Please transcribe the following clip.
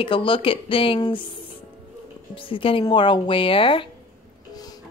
Take a look at things. She's getting more aware.